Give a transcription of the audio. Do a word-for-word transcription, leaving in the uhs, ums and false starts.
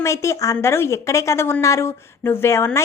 అయితే అందరూ ఇక్కడే కదా ఉన్నారు, నువ్వేమన్నా.